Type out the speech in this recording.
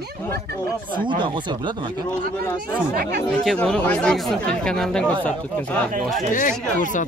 Suvdan olsak bo'ladimi aka? Suvdan. Aka, buni O'zbekiston telekanalidan ko'rsatdi o'tgan safargi oshni. Ko'rsatdi.